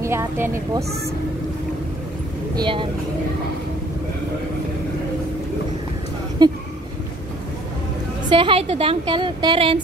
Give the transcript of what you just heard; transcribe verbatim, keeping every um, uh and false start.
Yate ni boss. Yan. Say hi to the uncle Terence.